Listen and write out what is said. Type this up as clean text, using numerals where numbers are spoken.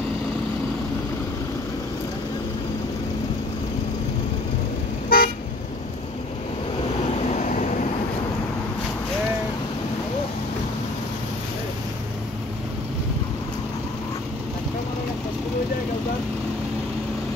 (no speech)